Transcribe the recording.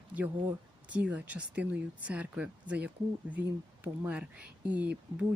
Його тіла, частиною церкви, за яку він помер. І будь